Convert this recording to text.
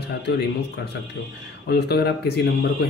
चाहते हो रिमूव कर सकते हो। और दोस्तों अगर आप किसी नंबर को